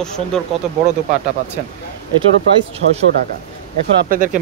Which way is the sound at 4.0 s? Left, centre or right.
Right.